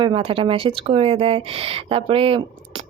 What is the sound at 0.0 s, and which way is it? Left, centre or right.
A woman's voice, right.